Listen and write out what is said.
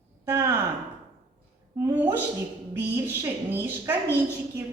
Так, мушлів більше, ніж камінчиків.